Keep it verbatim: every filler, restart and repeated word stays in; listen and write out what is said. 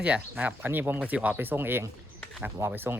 เนี่ยนะครับ อันนี้ผมก็สิออกไปส่งเองนะครับผมออกไปส่ง